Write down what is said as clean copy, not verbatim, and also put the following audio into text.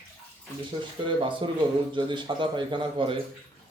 বিশেষ করে বাছুর গরুর যদি সাদা পায়খানা করে।